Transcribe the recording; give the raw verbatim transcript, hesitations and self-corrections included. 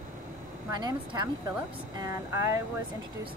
My name is Tammy Phillips, and I was introduced